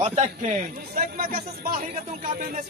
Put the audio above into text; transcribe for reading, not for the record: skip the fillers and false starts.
Até quente. Não sei como é que essas barrigas estão cabendo nesse